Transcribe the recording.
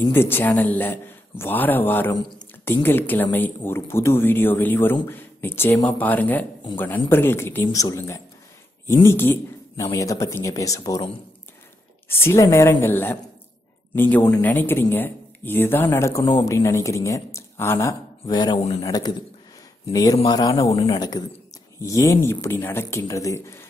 இந்த சேனலில் வார வாரம் திங்கட்கிழமை ஒரு புது வீடியோ வெளிவரும். நிச்சயமாக பாருங்கள், உங்கள் நண்பர்கள்கிட்டையும் சொல்லுங்கள். இன்னைக்கு நாம் எதை பற்றிங்க பேச போகிறோம்? சில நேரங்களில் நீங்கள் ஒன்று நினைக்கிறீங்க, இதுதான் நடக்கணும் அப்படின்னு நினைக்கிறீங்க, ஆனால் வேற ஒன்று நடக்குது, நேர்மாறான ஒன்று நடக்குது. ஏன் இப்படி நடக்கின்றது?